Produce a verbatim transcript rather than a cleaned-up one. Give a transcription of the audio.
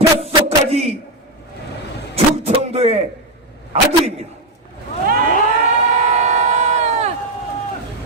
뼛속까지 충청도의 아들입니다.